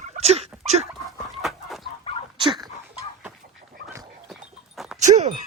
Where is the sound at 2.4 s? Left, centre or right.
Centre.